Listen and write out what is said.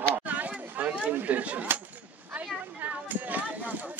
Unintentionally.